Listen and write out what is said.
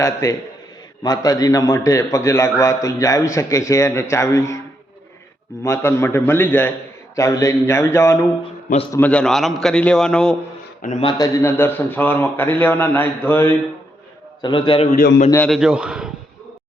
રાતે માતાજીના મઢે પગે લાગવા તો અહીંયા આવી શકે છે અને ચાવી માતાના મઢે મળી જાય. ચાવી લઈને અહીંયા આવી જવાનું, મસ્ત મજાનો આરામ કરી લેવાનો અને માતાજીના દર્શન સવારમાં કરી લેવાના, નાહી ધોઈ. ચલો ત્યારે વિડીયો બન્યા રહેજો.